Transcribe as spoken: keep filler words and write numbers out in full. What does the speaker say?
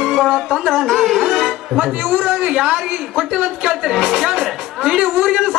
ಕೊಡತ್ತಂದ್ರ ನಾನು ಮತ್ತೆ ಈ ಊರಾಗ ಯಾರಿಗೆ ಕೊಟ್ಟಿಲ್ಲ ಅಂತ ಕೇಳ್ತೀರಿ, ಕೇಳ್ರಿ. ಇಡೀ ಊರಿಗೆ.